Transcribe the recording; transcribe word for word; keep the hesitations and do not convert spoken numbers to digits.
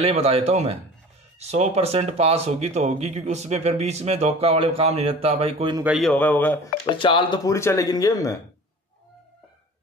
बता देता हूँ मैं, सौ परसेंट पास होगी तो होगी, क्योंकि उसमें फिर बीच में धोखा वाले काम नहीं रहता भाई, कोई नुका ये होगा होगा तो चाल तो पूरी चलेगी इन गेम में।